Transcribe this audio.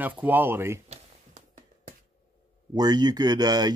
Enough quality where you could